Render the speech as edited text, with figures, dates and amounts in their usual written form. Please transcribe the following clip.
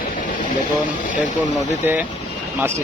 দেখুন শেরকোল নদীতে মাছটি।